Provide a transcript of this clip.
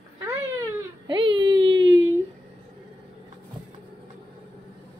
Hey.